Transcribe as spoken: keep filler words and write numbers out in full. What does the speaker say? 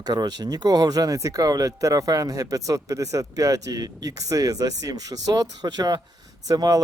Коротше, нікого вже не цікавлять терафенги п'ятсот п'ятдесят п'ять ікси за сім тисяч шістсот, хоча це мало.